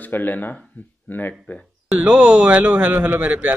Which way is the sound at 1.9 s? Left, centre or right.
Right.